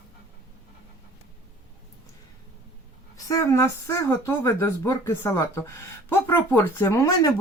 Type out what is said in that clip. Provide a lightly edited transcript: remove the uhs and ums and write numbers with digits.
Все, в нас все готове до зборки салату. По пропорціям у мене